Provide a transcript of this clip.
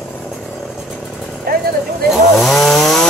Theo gia đình chú Thiện luôn.